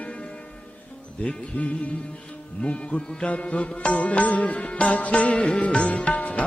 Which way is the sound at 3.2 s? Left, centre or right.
Left.